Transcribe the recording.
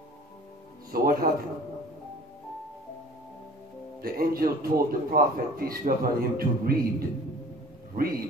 So what happened? The angel told the Prophet, peace be upon him, to read. Read.